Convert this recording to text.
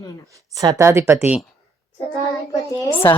శతాధిపతి. శతాధిపతి.